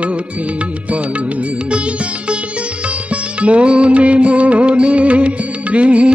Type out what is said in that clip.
প্রতিপল। মনে মনে।